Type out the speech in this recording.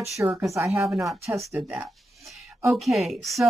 sure because I have not tested that. Okay, so